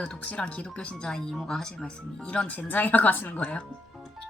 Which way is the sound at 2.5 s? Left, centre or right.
Left.